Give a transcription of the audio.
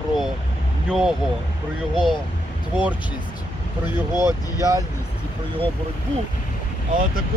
Про нього, про його творчість, про його діяльність і про його боротьбу, але також.